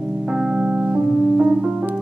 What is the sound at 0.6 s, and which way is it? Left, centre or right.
Music, right.